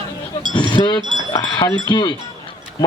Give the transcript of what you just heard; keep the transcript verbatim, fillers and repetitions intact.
शेख हलकी.